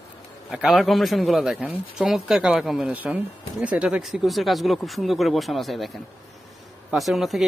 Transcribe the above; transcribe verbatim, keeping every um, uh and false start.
আর colour combination গুলো দেখেন, চমৎকার কালার কম্বিনেশন, ঠিক আছে। এটাতে সিকোয়েন্সের কাজগুলো খুব সুন্দর করে বসানো আছে, দেখেন পাশের ওড়না থেকে।